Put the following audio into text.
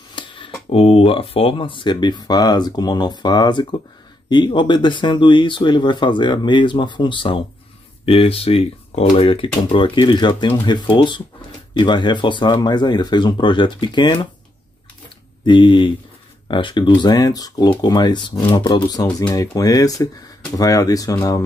A forma, se é bifásico, monofásico, e obedecendo isso ele vai fazer a mesma função. Esse colega que comprou aqui, ele já tem um reforço e vai reforçar mais ainda. Fez um projeto pequeno de acho que 200, colocou mais uma produçãozinha aí com esse, vai adicionar.